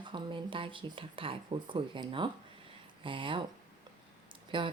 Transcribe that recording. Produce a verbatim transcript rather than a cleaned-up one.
คอมเมนต์ใต้คลิปทักทายพูดคุยกันเนาะ แล้ว พี่อ้อย